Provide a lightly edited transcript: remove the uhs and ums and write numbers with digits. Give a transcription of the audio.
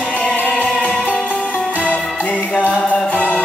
내가 가고.